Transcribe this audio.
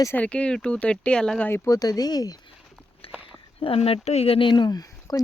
సరికి 2:30 అలాగ అయిపోతుంది అన్నట్టు ఇక నేను.